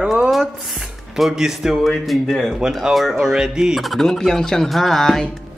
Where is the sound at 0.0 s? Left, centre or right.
Centre.